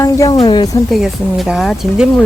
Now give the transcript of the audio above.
환경을 선택했습니다. 진딧물.